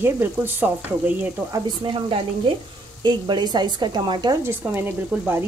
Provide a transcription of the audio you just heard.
है, बिल्कुल सॉफ्ट हो गई है। तो अब इसमें हम डालेंगे एक बड़े साइज़ का टमाटर जिसको मैंने बिल्कुल बारीक।